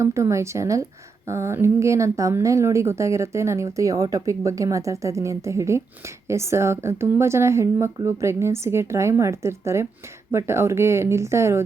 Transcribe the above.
Welcome to my channel. ನಿಮಗೆ ನನ್ನ thumbnail ನೋಡಿ ಗೊತ್ತಾಗಿರುತ್ತೆ ನಾನು ಇವತ್ತು ಯಾವ ಟಾಪಿಕ್ ಬಗ್ಗೆ ಮಾತಾಡ್ತಾ ಇದ್ದೀನಿ ಅಂತ ಹೇಳಿ. ಎಸ್, ತುಂಬ ಜನ ಹೆಣ್ಮಕ್ಳು ಪ್ರೆಗ್ನೆನ್ಸಿಗೆ ಟ್ರೈ ಮಾಡ್ತಿರ್ತಾರೆ, ಬಟ್ ಅವ್ರಿಗೆ ನಿಲ್ತಾ ಇರೋದಿಲ್ಲ.